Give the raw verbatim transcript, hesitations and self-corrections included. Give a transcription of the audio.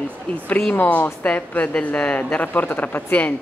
Il primo step del, del rapporto tra paziente